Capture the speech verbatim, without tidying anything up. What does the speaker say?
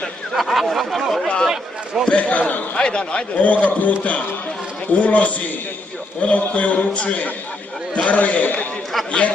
Pehara, ovoga puta u ulozi onog koji uručuje, daruje.